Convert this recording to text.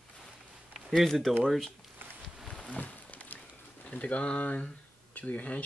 Here's the doors. Pentagon, Julia.